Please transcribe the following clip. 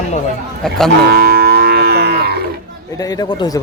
51। এটা কত হয়েছে?